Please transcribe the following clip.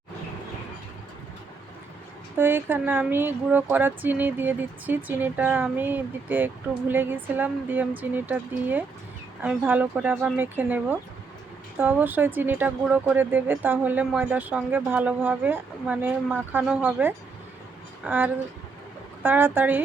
তো এখানে আমি গুঁড়ো করা চিনি দিয়ে দিচ্ছি। চিনিটা আমি দিতে একটু ভুলে গেছিলাম, দিয়ে আমি চিনিটা দিয়ে আমি ভালো করে আবার মেখে নেব। তো অবশ্যই চিনিটা গুঁড়ো করে দেবে, তাহলে ময়দার সঙ্গে ভালোভাবে মানে মাখানো হবে আর তাড়াতাড়ি।